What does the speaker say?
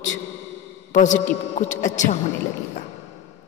Positive, कुछ अच्छा होने लगेगा।